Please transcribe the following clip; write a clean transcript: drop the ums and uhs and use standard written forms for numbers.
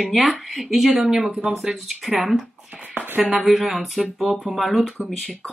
Nie? Idzie do mnie, mogę Wam zdradzić krem, ten nawilżający, bo pomalutku mi się